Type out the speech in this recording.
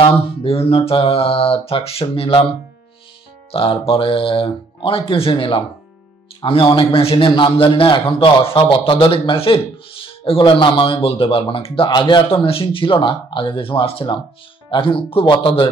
বিভিন্ন ট্রাকশন নিলাম, তারপরে অনেক কিছু নিলাম। আমি অনেক মেশিনের নাম জানি না, এখন তো সব অত্যাধুনিক মেশিন, এগুলোর নাম আমি বলতে পারবো না। কিন্তু আগে এত মেশিন ছিল না, আগে যে সময় আসছিলাম, এখন খুব অত্যাধুনিক।